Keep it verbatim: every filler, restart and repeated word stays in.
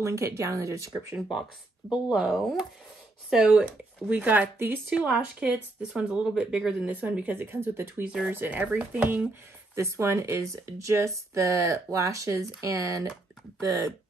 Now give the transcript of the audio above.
Link it down in the description box below. So we got these two lash kits. This one's a little bit bigger than this one because it comes with the tweezers and everything. This one is just the lashes and the